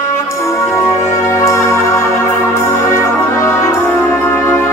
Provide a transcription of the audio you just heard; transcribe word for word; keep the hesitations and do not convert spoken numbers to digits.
(no speech)